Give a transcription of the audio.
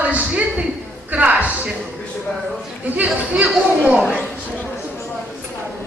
Жити краще. Є всі умови.